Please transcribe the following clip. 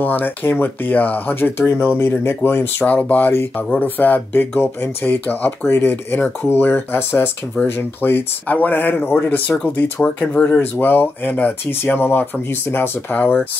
On it. Came with the 103mm Nick Williams throttle body, Rotofab big gulp intake, upgraded intercooler, SS conversion plates. I went ahead and ordered a Circle D torque converter as well, and a TCM unlock from Houston House of Power.